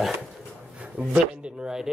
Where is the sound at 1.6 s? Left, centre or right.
Centre.